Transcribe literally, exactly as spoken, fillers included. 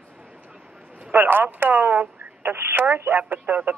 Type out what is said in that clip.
But also the first episode, the